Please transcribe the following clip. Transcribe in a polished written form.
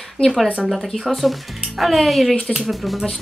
Nie polecam dla takich osób, ale jeżeli chcecie wypróbować,